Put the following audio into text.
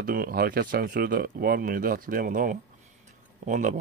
Hareket sensörü de var mıydı hatırlayamadım ama onu da.